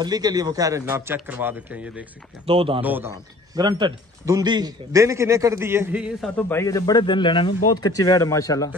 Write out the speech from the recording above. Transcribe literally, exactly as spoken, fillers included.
तसल्ली के लिए वो कह रहे हैं जनाब, चेक करवा देते हैं। ये देख सकते हैं। दो दांत। दो दांत। गारंटेड। ਦੁੰਦੀ ਦਿਨ ਕਿੰਨੇ ਕੱਢਦੀ ਹੈ? जी, ये सातों भाई जब बड़े दिन लेना में बहुत कच्ची वैड़ है माशाल्लाह।